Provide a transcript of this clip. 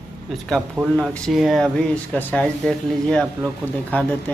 इसका फुल नक्शी है। अभी इसका साइज देख लीजिए, आप लोग को दिखा देते हैं।